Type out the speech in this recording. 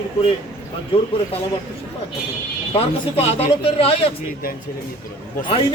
করে বা জোর করে তালা মারতে, সেটা একটা। তার কাছে তো আদালতের রায় আছে, আইন।